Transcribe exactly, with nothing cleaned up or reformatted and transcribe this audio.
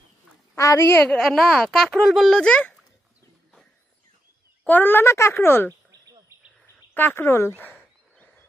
আর ইয়ে না কাকরোল বললো যে, করলা না কাকরোল? কাকরোল।